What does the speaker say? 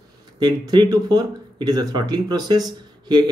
Then 3 to 4, it is a throttling process. Here.